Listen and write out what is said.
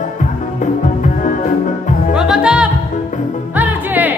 Mantap! Energy!